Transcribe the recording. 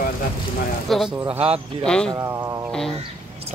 سورهاب دي راسره.